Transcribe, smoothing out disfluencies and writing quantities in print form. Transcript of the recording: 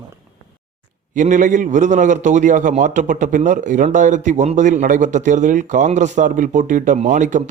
இந்நிலையில் விருதுநகர் தொகுதியாக மாற்றப்பட்ட பின்னர் 2009 நடைபெற்ற தேர்தலில் காங்கிரஸ் சார்பில் போட்டியிட்ட மாணிக்கம்.